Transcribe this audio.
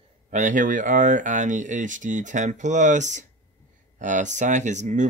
Alright, here we are on the HD10 Plus. Sonic is moving.